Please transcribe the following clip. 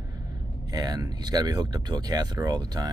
And he's got to be hooked up to a catheter all the time.